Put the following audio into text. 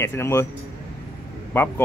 C50 bóp.